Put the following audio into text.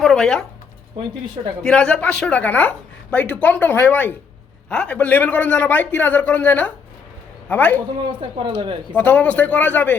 বড় ভাইয়া? 3500 টাকা। 3500 টাকা না ভাই? একটু কম টম হয় ভাই? হ্যাঁ, একবার লেভেল করেন জানা ভাই, 3000 করেন যায় না? হ্যাঁ ভাই, প্রথম অবস্থায় করা যাবে আর কি। প্রথম অবস্থায় করা যাবে।